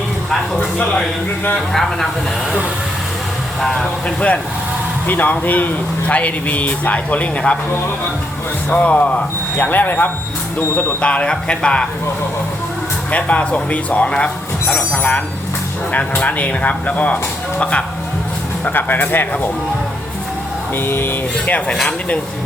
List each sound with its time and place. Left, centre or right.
1.7 s speech: centre
3.6 s speech: centre
5.0 s speech: left
8.7 s speech: left
11.0 s speech: centre
13.1 s speech: left
18.6 s speech: left
20.7 s speech: left